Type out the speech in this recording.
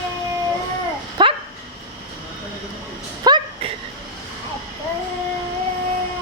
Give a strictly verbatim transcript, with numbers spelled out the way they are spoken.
Fuck. Fuck.